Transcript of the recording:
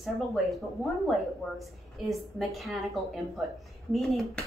Several ways, but one way it works is mechanical input, meaning